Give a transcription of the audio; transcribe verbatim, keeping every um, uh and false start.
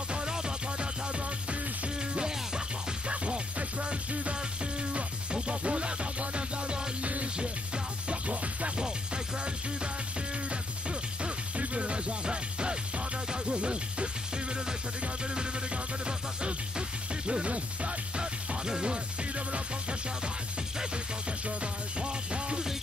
Yeah. Expensive and new. Coca-Cola, Coca-Cola, run this year. Expensive and new. Keep it hey, hey, on the go. Keep it the go, bit of it, go, bit of it, keep it right, on the right. E double O concussion, vibe. They concussion vibe. Pop, pop,